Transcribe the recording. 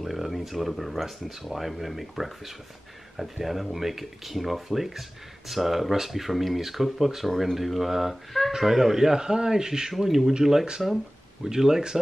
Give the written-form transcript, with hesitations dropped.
Layla needs a little bit of rest, and so I'm gonna make breakfast with Adriana. We'll make quinoa flakes. It's a recipe from Mimi's cookbook, so we're gonna do try it out. Yeah, hi, she's showing you. Would you like some? Would you like some?